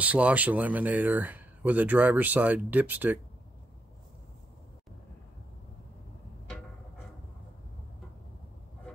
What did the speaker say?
Slosh eliminator with a driver's side dipstick.